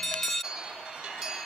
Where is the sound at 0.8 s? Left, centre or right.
Centre.